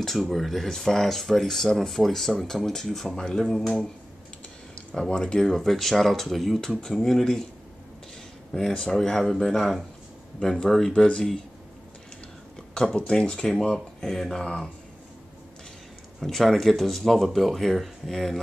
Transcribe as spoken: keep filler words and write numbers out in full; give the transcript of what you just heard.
YouTuber, this is Fast Freddy seven forty-seven coming to you from my living room. I want to give you a big shout out to the YouTube community. Man, sorry I haven't been on. Been very busy. A couple things came up, and uh, I'm trying to get this Nova built here, and